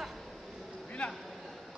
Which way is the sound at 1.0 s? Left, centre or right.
Left.